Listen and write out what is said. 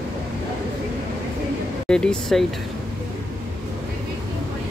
Ladies side.